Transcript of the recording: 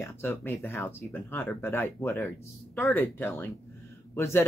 Yeah, so it made the house even hotter. But what I started telling was that